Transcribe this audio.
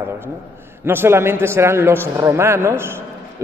¿no? No solamente serán los romanos.